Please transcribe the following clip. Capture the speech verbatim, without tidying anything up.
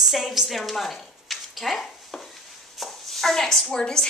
Saves their money. Okay? Our next word is